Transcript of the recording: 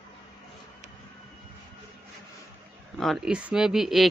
और इसमें भी एक।